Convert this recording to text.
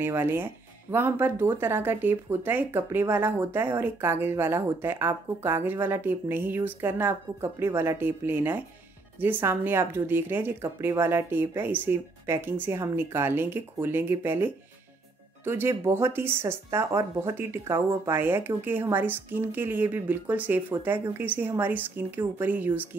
वाले हैं। वहाँ पर दो तरह का टेप होता है, एक कपड़े वाला होता है और एक कागज़ वाला होता है। आपको कागज़ वाला टेप नहीं यूज़ करना, आपको कपड़े वाला टेप लेना है। ये सामने आप जो देख रहे हैं ये कपड़े वाला टेप है, इसे पैकिंग से हम निकालेंगे, खोलेंगे पहले। तो ये बहुत ही सस्ता और बहुत ही टिकाऊ उपाय है, क्योंकि हमारी स्किन के लिए भी बिल्कुल सेफ़ होता है, क्योंकि इसे हमारी स्किन के ऊपर ही यूज़ किया।